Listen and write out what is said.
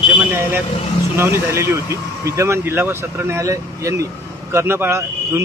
विद्यमान न्यायालयात सुनावणी झालेली होती. विद्यमान जिल्हा व सत्र न्यायालय यांनी कर्णबाळा 2.